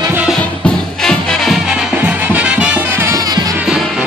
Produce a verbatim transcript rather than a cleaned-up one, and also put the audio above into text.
(no speech)